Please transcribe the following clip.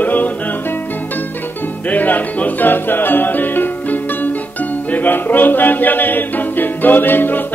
Corona de blancos azares, se van rosas y diademas siendo destrozadas.